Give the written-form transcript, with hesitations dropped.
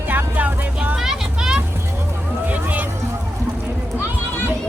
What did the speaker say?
จำเจ้าได้บ่ เห็นเห็น